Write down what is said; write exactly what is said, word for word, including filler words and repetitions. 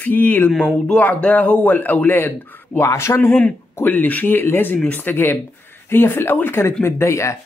في الموضوع ده هو الأولاد، وعشانهم كل شيء لازم يستجاب. هي في الأول كانت متضايقة.